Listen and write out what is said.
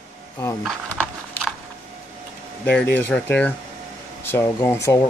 There it is right there. So going forward.